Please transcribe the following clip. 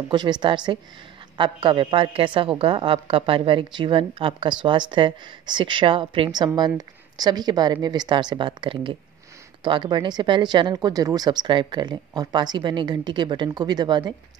कुछ विस्तार से। आपका व्यापार कैसा होगा, आपका पारिवारिक जीवन, आपका स्वास्थ्य, शिक्षा, प्रेम संबंध, सभी के बारे में विस्तार से बात करेंगे। तो आगे बढ़ने से पहले चैनल को ज़रूर सब्सक्राइब कर लें और पास ही बने घंटी के बटन को भी दबा दें।